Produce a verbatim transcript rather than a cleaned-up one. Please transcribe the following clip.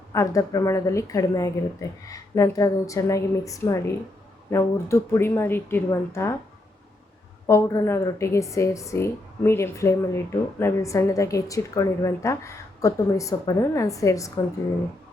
ಅರ್ಧ ಪ್ರಮಾಣದಲ್ಲಿ ಕಡಿಮೆ ಆಗಿರುತ್ತೆ. ನಂತರ ಅದನ್ನು ಚೆನ್ನಾಗಿ ಮಿಕ್ಸ್ ಮಾಡಿ ನಾವು ಹುರಿದು ಪುಡಿ ಮಾಡಿ ಇಟ್ಟಿರುವಂಥ ಪೌಡ್ರನ್ನು ಅದರೊಟ್ಟಿಗೆ ಸೇರಿಸಿ ಮೀಡಿಯಮ್ ಫ್ಲೇಮಲ್ಲಿಟ್ಟು ನಾವಿಲ್ಲಿ ಸಣ್ಣದಾಗಿ ಹೆಚ್ಚಿಟ್ಕೊಂಡಿರುವಂಥ ಕೊತ್ತಂಬರಿ ಸೊಪ್ಪನ್ನು ನಾನು ಸೇರಿಸ್ಕೊತಿದ್ದೀನಿ.